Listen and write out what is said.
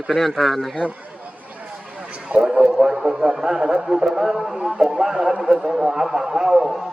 คะแนนผ่านนะครับ ขอโยกคอยคนข้างหน้านะครับอยู่ประมาณตรงล่างนะครับมีคนส่งหาฝั่งเข้า